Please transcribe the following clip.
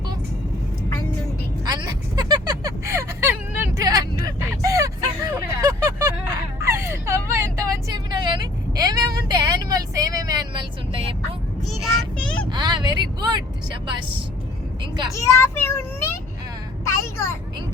అన్ని ఉంటాయి. అన్నుంటాయి, అన్నుంటాయి. అబ్బా, ఎంత మంచి చెప్పినా కానీ ఏమేమి ఉంటాయి యానిమల్స్? ఏమేమి యానిమల్స్ ఉంటాయి చెప్పు. Giraffe. Very good, షబాష్. ఇంకా? జిరాఫీ ఉంది. టైగర్. ఇంకా?